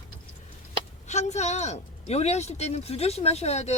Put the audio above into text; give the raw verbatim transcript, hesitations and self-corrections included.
항상 요리하실 때는 불 조심하셔야 돼요.